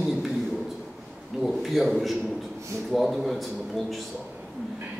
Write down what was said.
Период. Ну вот первый жгут накладывается на полчаса.